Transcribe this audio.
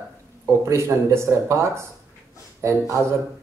Operational industrial parks and other.